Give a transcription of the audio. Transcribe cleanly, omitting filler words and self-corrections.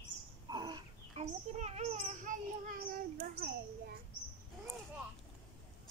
على فكرة أنا حلو هذا البحيرة.